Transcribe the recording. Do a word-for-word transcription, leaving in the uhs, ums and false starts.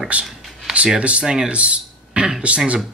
So yeah, this thing is this thing's a